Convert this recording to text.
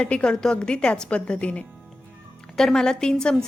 करतो अगदी त्याच पद्धतीने. तर मला 3 चमचे.